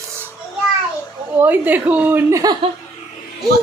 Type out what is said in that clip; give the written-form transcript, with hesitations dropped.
ওই দেখুন।